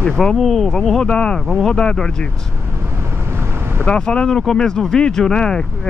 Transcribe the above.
E vamos rodar, vamos rodar, Eduardito. Eu tava falando no começo do vídeo, né?